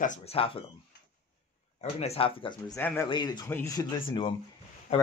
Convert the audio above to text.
Customers, half of them. I recognize half the customers. And that lady that told me you should listen to him. I